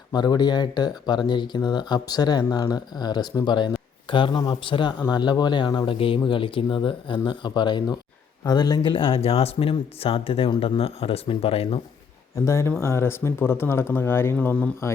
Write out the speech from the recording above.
മറുപടിയായിട്ട് പറഞ്ഞിരിക്കുന്നത് അപ്സര എന്നാണ് റസ്മിൻ പറയുന്നത്. കാരണം അപ്സര നല്ലപോലെയാണ് അവിടെ ഗെയിം കളിക്കുന്നത് എന്ന് പറയുന്നു. അതല്ലെങ്കിൽ ജാസ്മിനും സാധ്യതയുണ്ടെന്ന് റസ്മിൻ പറയുന്നു. എന്തായാലും റസ്മിൻ പുറത്ത് നടക്കുന്ന കാര്യങ്ങളൊന്നും